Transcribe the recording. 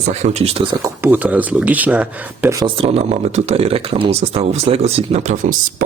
Zachęcić do zakupu, to jest logiczne. Pierwsza strona, mamy tutaj reklamę zestawów z Lego City na prawym.